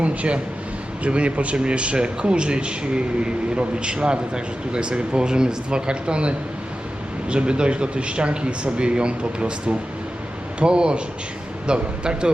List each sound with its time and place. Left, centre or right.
0.0 s speech: right